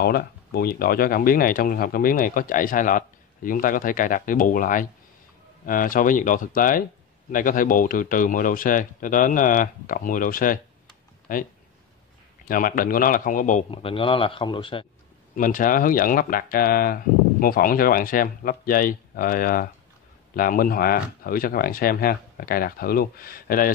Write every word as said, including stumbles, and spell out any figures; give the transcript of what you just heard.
Đó, bù nhiệt độ cho cảm biến này. Trong trường hợp cảm biến này có chạy sai lệch thì chúng ta có thể cài đặt để bù lại à, so với nhiệt độ thực tế. Đây có thể bù từ trừ mười độ C cho đến à, cộng mười độ C. Đấy. À, mặc định của nó là không có bù, mặc định của nó là không độ C. Mình sẽ hướng dẫn lắp đặt à, mô phỏng cho các bạn xem, lắp dây rồi à, làm minh họa thử cho các bạn xem ha, và cài đặt thử luôn. Thì đây.